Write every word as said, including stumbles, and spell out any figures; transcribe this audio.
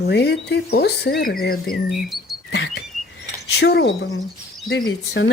Лити посередині. Так, що робимо? Дивіться.